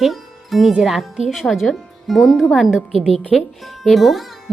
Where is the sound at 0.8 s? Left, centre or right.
Centre.